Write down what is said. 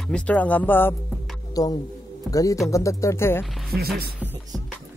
Mister Angamba tuang gari tuang conductor the.